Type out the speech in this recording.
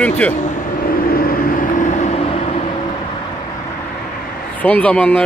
Görüntü. Son zamanlarda.